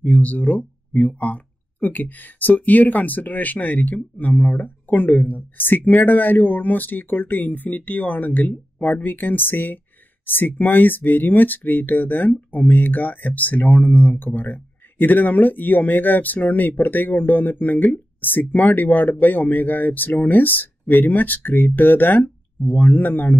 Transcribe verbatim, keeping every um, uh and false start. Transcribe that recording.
Mu zero mu r. Okay, so ഈ ഒരു consideration ആയിരിക്കും നമ്മളവിടെ കൊണ്ടുവരുന്നത്. സിഗ്മയുടെ value almost equal to infinity ആണെങ്കിൽ what we can say, sigma is very much greater than omega epsilon എന്ന് നമുക്ക് പറയാം. ഇതിൽ നമ്മൾ ഈ ഒമേഗ എപ്സിലോണിനെ ഇപ്പുറത്തേക്ക് കൊണ്ടുവന്നിട്ടുണ്ടെങ്കിൽ sigma divided by omega epsilon is very much greater than one എന്നാണ്.